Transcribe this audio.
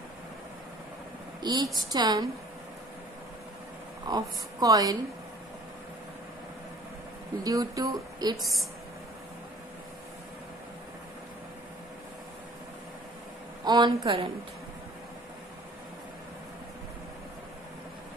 Each turn of coil due to its own current.